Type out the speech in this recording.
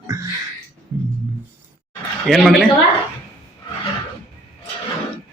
ಏನ್ ಮಗನೇ?